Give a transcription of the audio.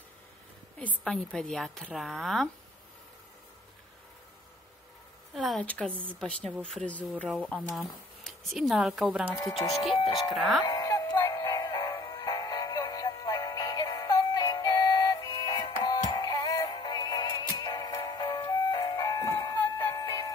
Jest pani pediatra. Laleczka z baśniową fryzurą, ona jest inna lalka ubrana w te ciuszki, też gra.